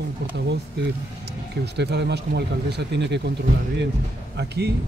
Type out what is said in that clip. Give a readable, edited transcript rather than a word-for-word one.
Portavoz, que usted además como alcaldesa tiene que controlar bien. Aquí.